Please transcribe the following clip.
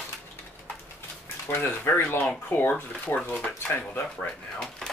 Of course, it has a very long cord, so the cord's a little bit tangled up right now.